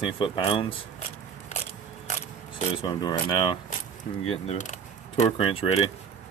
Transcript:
Foot-pounds. So that's what I'm doing right now. I'm getting the torque wrench ready.